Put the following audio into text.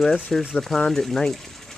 U.S. Here's the pond at night.